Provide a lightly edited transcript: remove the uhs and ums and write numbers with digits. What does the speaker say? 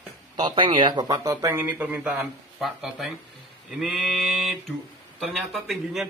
Toteng ya, Bapak Toteng, ini permintaan Pak Toteng. Ini ternyata tingginya